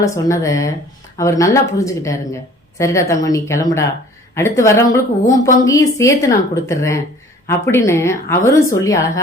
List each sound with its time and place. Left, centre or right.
0.0 s speech: centre